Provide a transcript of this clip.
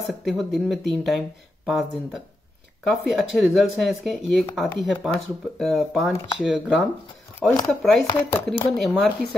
सकते हो दिन में 3 टाइम 5 दिन तक। काफ़ी अच्छे रिजल्ट्स हैं इसके। ये आती है 5 ग्राम और इसका प्राइस है तकरीबन MRP।